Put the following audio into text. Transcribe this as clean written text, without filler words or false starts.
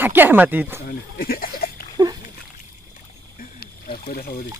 থাকে আহে মাটিত। কৈ দেখাব।